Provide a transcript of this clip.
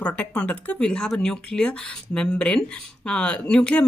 Protect பண்ணுறதுக்கு will have a nuclear membrane. Nuclear.